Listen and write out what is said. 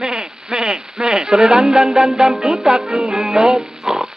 それだんだんだんだん豚くんも。